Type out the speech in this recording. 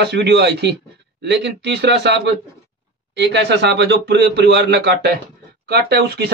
Video आई थी। लेकिन तीसरा सांप एक ऐसा सांप है जो पूरे परिवार न काटे, काटे उसकी।